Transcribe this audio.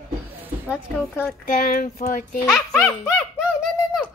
Let's go cook them for Daisy. No, no, no, no.